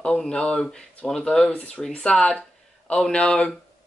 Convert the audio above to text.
Oh no, it's one of those, it's really sad. Oh no.